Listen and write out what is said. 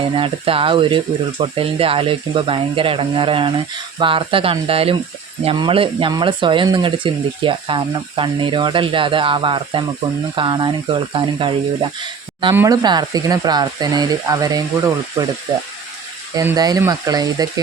വയനാട്ടിലത്തെ ആ ഒരു ഉരുൾപൊട്ടലിന്റെ ആലോചിക്കുമ്പോൾ ഭയങ്കര ഇടങ്ങേറാണ്. വാർത്ത കണ്ടാലും നമ്മൾ സ്വയം നിങ്ങോട്ട് ചിന്തിക്കുക. കാരണം കണ്ണീരോടല്ലാതെ ആ വാർത്ത നമുക്കൊന്നും കാണാനും കേൾക്കാനും കഴിയൂല. നമ്മൾ പ്രാർത്ഥിക്കുന്ന പ്രാർത്ഥനയിൽ അവരെയും കൂടെ ഉൾപ്പെടുത്തുക. എന്തായാലും മക്കളെ, ഇതൊക്കെ.